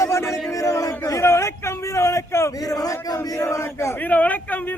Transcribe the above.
வீர வணக்கம், வீர வணக்கம், வீர வணக்கம், வீர வணக்கம், வீர வணக்கம், வீர வணக்கம்.